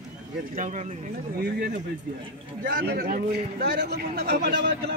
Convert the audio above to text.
गिर गए ना, भेज दिया।